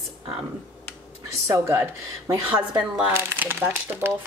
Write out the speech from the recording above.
So good. My husband loves the vegetable.